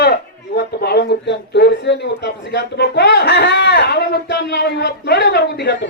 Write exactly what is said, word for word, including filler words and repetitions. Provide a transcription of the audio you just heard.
ಇವತ್ತು ಬಾಳು ಮುತ್ಯ ಅಂತ ತೋರಿಸಿ ನೀವು ತಪಸ್ಸಿಗೆ ಹತ್ಬೇಕು. ಬಾಳು ಮುತ್ಯ ನಾವು ಇವತ್ತು ನೋಡಿ ಬರ್ಗುದ್ದಿಗೆ ಹತ್ಬೇಕು.